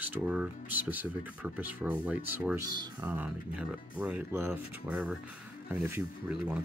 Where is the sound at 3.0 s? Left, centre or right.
Centre.